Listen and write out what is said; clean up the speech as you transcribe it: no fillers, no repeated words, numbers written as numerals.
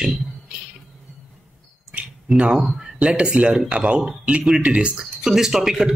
Now let us learn about liquidity risk. So this topic